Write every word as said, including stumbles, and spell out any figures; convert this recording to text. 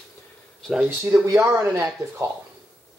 So now you see that we are on an active call.